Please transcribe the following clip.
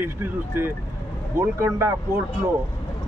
History చూస్తే గోల్కొండ పోర్ట్లో.